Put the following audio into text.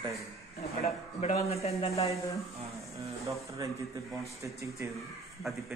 ഇവിടെ വന്നിട്ട് എന്തുണ്ടായത്? Doctor Ranjith bone stitching ചെയ്തു. അതിപ്പോ.